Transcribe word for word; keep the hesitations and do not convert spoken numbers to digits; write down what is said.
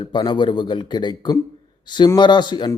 பணவரவுகள் கிடைக்கும். சிம்மராசி.